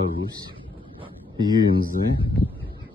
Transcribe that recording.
Русь, ЮМЗ.